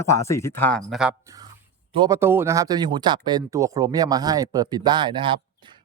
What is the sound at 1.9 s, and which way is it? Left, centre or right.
Speech, centre.